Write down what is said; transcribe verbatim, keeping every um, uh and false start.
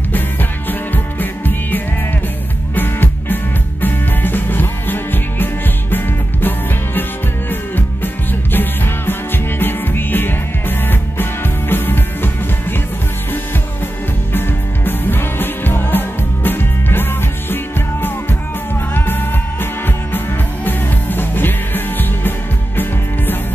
Także wódkę piję. Może dziś to będziesz ty, przecież mama cię nie zbije. Jesteśmy tu, ludzi tłum, a myśli dookoła. Nie wiem, czy